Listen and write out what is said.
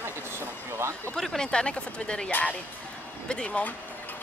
Che ci sono più avanti. Oppure quelle interne che ho fatto vedere ieri. Vediamo.